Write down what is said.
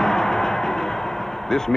This